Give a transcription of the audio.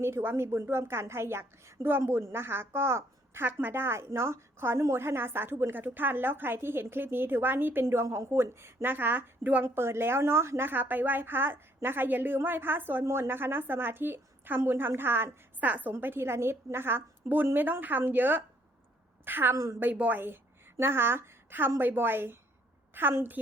นี้ถือว่ามีบุญร่วมกันใครอยากร่วมบุญนะคะ ก็ทักมาได้เนาะขออนุโมทนาสาธุบุญกับทุกท่าน แล้วใครที่เห็นคลิปนี้ถือว่านี่เป็นดวงของคุณนะคะ ดวงเปิดแล้วเนาะนะคะ ไปไหว้พระนะคะ อย่าลืมไหว้พระสวดมนต์นะคะ นั่งสมาธิทำบุญทำทานสะสมไปทีละนิดนะคะ บุญไม่ต้องทำเยอะ ทำบ่อยๆนะคะทำบ่อยๆ ทำที